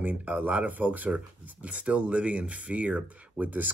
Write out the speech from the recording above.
I mean, a lot of folks are still living in fear with this.